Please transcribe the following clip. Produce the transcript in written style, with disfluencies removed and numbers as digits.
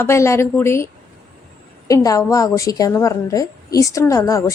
അപ്പോൾ എല്ലാവരും കൂടി ഉണ്ടാവുമ്പോൾ ആഘോഷിക്കാമെന്ന് പറഞ്ഞിട്ട് ഈസ്റ്ററിന്റെ അന്ന് ആഘോഷിച്ചു.